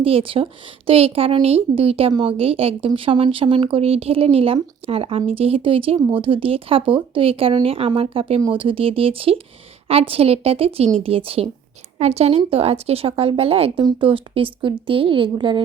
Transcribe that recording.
দিয়েছো, তো এই কারণেই দুইটা মগেই একদম সমান সমান করেই ঢেলে নিলাম। আর আমি যেহেতু ওই যে মধু দিয়ে খাবো, তো এই কারণে আমার কাপে মধু দিয়ে দিয়েছি আর ছেলেরটাতে চিনি দিয়েছি। আর জানেন তো, আজকে সকালবেলা একদম টোস্ট বিস্কুট দিয়েই রেগুলারের।